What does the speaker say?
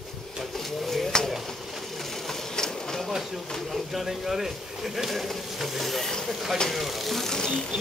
邪魔しようと邪念がね。カニのような。